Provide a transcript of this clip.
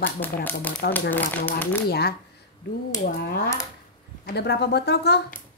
Beberapa botol dengan warna-warni ya. Dua. Ada berapa botol kok?